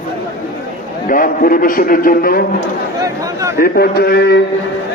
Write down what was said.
গান পরিবেশনের জন্য এ পর্যায়ে।